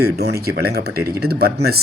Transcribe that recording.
டோனிக்கு வழங்கப்பட்டிருக்கிறது. பத்ம.